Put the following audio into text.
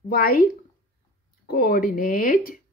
Y coordinate.